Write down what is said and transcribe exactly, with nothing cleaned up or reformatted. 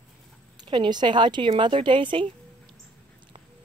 Can you say hi to your mother, Daisy?